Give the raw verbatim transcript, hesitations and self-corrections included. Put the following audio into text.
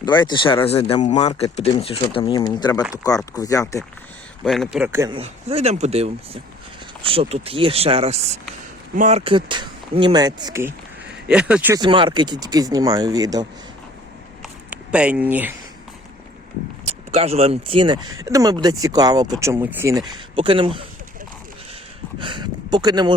Давайте ще раз зайдемо в маркет, подивимося, що там є. Мені треба ту картку взяти, бо я не перекинула. Зайдемо, подивимося, що тут є ще раз. Маркет німецький. Я щось в маркеті тільки знімаю відео. Пенні. Покажу вам ціни. Я думаю, буде цікаво, по чому ціни. Поки не, м- поки не.